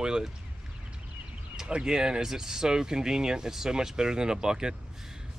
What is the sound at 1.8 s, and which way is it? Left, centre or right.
Speech, right.